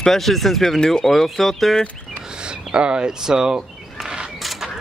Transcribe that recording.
Especially since we have a new oil filter. Alright, so.